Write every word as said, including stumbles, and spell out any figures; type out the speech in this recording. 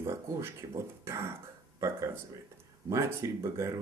В окошке вот так показывает. Матерь Богородица.